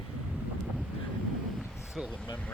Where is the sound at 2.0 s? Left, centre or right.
Centre.